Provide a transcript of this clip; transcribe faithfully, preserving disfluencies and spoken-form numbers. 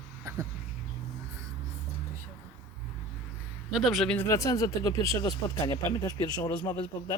No dobrze, więc wracając do tego pierwszego spotkania. Pamiętasz pierwszą rozmowę z Bogdanem?